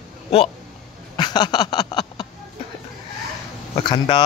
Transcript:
와! 간다.